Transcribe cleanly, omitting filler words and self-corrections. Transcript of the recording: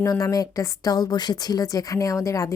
নামে একটা স্টল বসেছিল, যেখানে আমাদের।